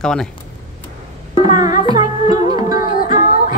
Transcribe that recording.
Các bác này.